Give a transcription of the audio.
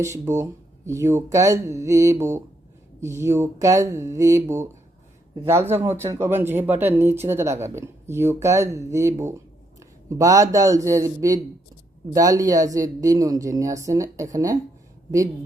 বু ইউকাযযিবু ইউকাযযিবু। জাল যখন উচ্চারণ করবেন জিহ্বাটা নিচে লাগাবেন, ইউকাযযিবু। বা দাল জের বিদ, দালিয়া জের দিনুন, যে নিয়ে আসছেন এখানে।